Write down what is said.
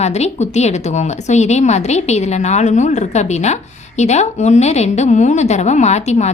மாதிரி குத்தி எடுத்துக்கோங்க. ஸோ இதே மாதிரி இப்போ இதில் 4 நூல் இருக்குது அப்படின்னா இதை 1 2 3 தடவை மாற்றி மாற்றி.